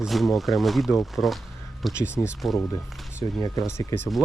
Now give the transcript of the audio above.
Зніму окреме відео про очисні споруди. Сьогодні якраз якесь обладнання.